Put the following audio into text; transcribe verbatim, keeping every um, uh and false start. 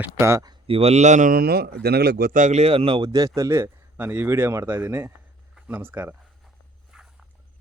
ಕಷ್ಟ ಇವೆಲ್ಲನೂ ಜನಗಳಿಗೆ ಗೊತ್ತಾಗಲಿ ಅನ್ನೋ ಉದ್ದೇಶದಲ್ಲಿ ನಾನು ಈ ವಿಡಿಯೋ ಮಾಡ್ತಾಯಿದ್ದೀನಿ. ನಮಸ್ಕಾರ.